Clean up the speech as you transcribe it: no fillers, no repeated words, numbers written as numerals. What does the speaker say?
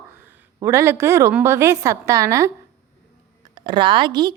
உடலுக்கு ரொம்பவே சத்தான ராகி.